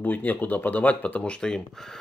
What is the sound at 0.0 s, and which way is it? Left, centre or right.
Speech, left.